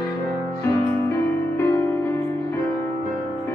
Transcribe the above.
(no speech)